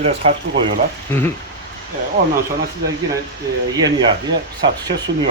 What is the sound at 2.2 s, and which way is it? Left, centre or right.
Speech, right.